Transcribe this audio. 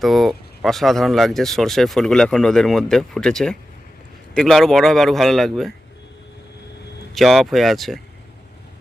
তো অসাধারণ লাগছে। সর্ষের ফুলগুলো এখন রোদের মধ্যে ফুটেছে, এগুলো আরও বড় হবে, আরও ভালো লাগবে। চপ হয়ে আছে।